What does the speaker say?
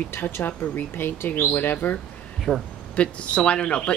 Touch up or repainting or whatever. Sure. But so I don't know. But.